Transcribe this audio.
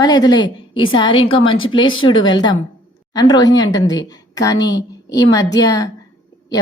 పర్వాలేదులే, ఈసారి ఇంకో మంచి ప్లేస్ చూడు వెళ్దాం అని రోహిణి అంటుంది. కానీ ఈ మధ్య.